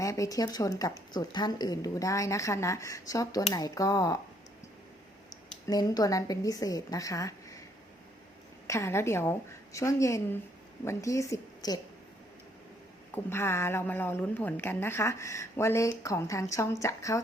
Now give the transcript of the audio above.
ม่ไปเทียบชนกับสูตรท่านอื่นดูได้นะคะนะ ชอบตัวไหนก็ เน้นตัวนั้นเป็นพิเศษนะคะ ค่ะแล้วเดี๋ยวช่วงเย็นวันที่ 17 กุมภาเรามารอลุ้นผลกันนะคะ ว่าเลขของทางช่องจะเข้า